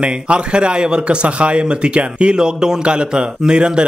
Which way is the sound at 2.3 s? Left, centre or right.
Right.